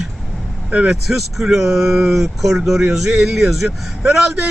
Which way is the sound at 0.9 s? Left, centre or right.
Centre.